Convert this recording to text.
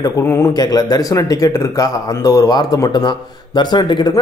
கொடுங்கன்னு கேட்கல. தரிசன டிக்கெட் இருக்கா அந்த ஒரு வார்த்தை மட்டும்தான். தரிசன டிக்கெட் இருக்குன்னா.